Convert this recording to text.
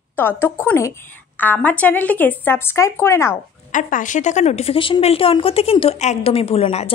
ততক্ষণে আমার চ্যানেলটিকে সাবস্ক্রাইব করে নাও আর পাশে থাকা নোটিফিকেশন বেলটি অন করতে কিন্তু একদমই ভুলো না।